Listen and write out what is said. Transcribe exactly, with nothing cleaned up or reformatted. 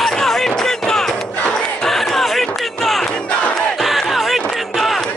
रोहित जिंदा, रोहित जिंदा, रोहित जिंदा।